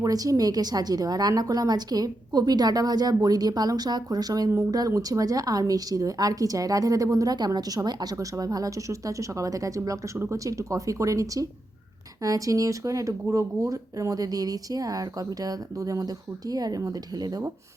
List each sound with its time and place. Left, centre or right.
0.0 s a woman's voice: right